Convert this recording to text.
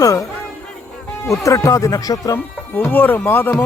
உத்திரட்டாதி நட்சத்திரம் ஒவ்வொரு மாதமும்.